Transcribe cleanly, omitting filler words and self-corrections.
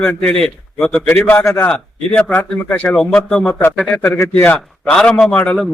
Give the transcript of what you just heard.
ಅಂತೇಳಿ ಇವತ್ತು ಗಡಿಭಾಗದ ಹಿರಿಯ ಪ್ರಾಥಮಿಕ ಶಾಲೆ 9 ಮತ್ತು 10ನೇ ತರಗತಿಯ ಪ್ರಾರಂಭ ಮಾಡಲು.